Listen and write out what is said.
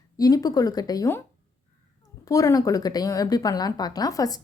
இனிப்பு கொழுக்கட்டையும் பூரண கொழுக்கட்டையும் எப்படி பண்ணலான்னு பார்க்கலாம். ஃபஸ்ட்.